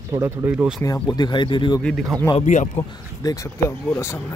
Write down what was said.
थोड़ा थोड़ी रोशनी आपको दिखाई दे रही होगी, दिखाऊंगा अभी आपको, देख सकते हो आप पूरा सामने।